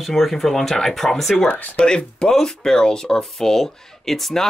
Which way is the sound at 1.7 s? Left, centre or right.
Left.